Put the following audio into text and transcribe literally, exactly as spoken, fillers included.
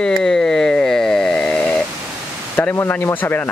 えー、誰も何も喋らない。